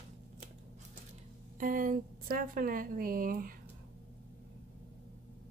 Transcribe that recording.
And definitely.